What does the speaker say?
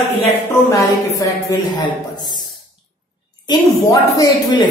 Electromeric effect will help us. In what way it will